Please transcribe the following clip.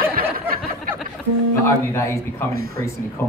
Not only that, he's becoming increasingly